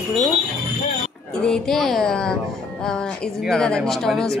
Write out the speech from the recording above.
ఇప్పుడు ఇదైతే ఇది ఉంది కదండి స్టోన్ హౌస్.